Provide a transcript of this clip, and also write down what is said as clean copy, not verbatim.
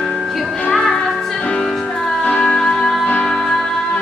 You have to try.